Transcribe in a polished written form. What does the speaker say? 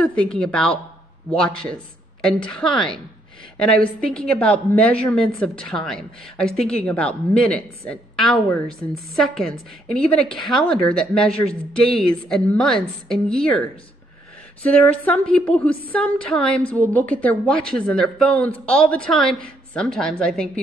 Thinking about watches and time. And I was thinking about measurements of time. I was thinking about minutes and hours and seconds, and even a calendar that measures days and months and years. So there are some people who sometimes will look at their watches and their phones all the time. Sometimes I think people